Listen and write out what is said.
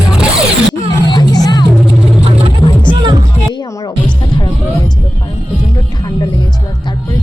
খেয়েছি ice cream. আর ice cream খেয়েই আমার অবস্থা খারাপ হয়ে গেছিলো, কারণ প্রচণ্ড ঠান্ডা লেগেছিলো। আর তারপরে।